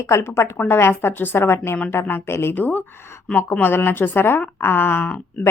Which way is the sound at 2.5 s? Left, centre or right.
Left.